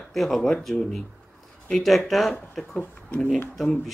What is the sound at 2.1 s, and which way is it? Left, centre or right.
Speech, centre.